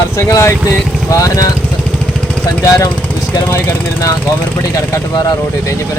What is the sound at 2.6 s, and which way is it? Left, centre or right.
Speech, left.